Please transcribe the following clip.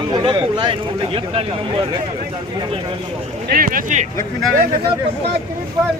1050 Kiritbhai.